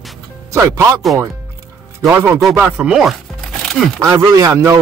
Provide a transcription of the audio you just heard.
It's like popcorn. You always want to go back for more. I really have no